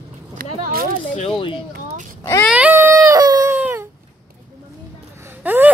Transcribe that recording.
Nara oh, Silly. Oh. Ah!